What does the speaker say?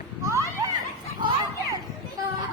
Hayır. Hayır.